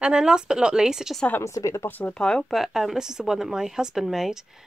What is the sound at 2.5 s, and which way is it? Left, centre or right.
A woman's voice, centre.